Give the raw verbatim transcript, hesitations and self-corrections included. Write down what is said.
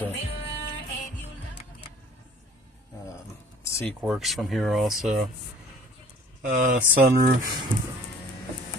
Um, Seek works from here also. Uh, sunroof.